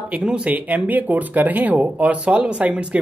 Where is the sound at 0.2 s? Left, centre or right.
Right.